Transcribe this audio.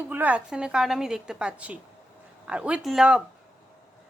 অ্যাকশনের কার্ড আমি দেখতে পাচ্ছি। আর উইথ লাভ।